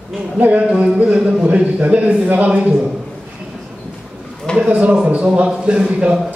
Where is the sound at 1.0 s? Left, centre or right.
Right.